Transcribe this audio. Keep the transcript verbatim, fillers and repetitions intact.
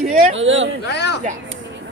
Here? Yeah.